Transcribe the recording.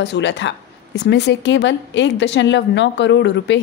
वसूला था। इसमें से केवल 1.9 करोड़ रुपए।